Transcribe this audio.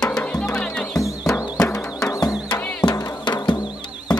Te toco la nariz. Eso.